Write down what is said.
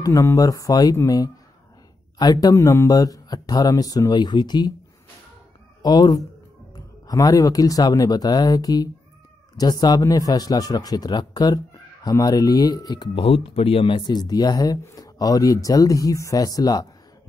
Number 5 में item number 18 में सुनवाई हुई थी और हमारे वकील साहब ने बताया है कि जज साहब ने फैसला सुरक्षित रखकर हमारे लिए एक बहुत बढ़िया मैसेज दिया है और ये जल्द ही फैसला।